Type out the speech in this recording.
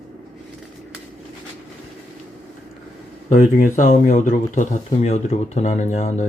너희 중에 싸움이 어디로부터 다툼이 어디로부터 나느냐? 너희